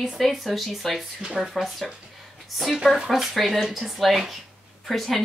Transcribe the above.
These days, so she's like super frustrated, just like pretending.